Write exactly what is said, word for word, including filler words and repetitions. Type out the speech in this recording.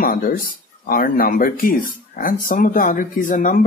Others are number keys and some of the other keys are number.